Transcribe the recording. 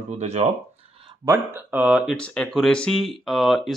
Do the job, but its accuracy is.